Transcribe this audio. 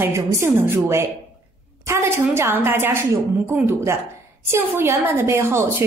很荣幸能入围。她的成长大家是有目共睹的，幸福圆满的背后却。